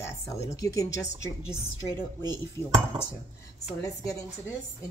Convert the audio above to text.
That's how it look. You can just drink just straight away if you want to. So let's get into this.